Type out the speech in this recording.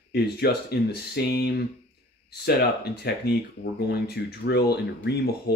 Is just in the same setup and technique, we're going to drill and ream a hole.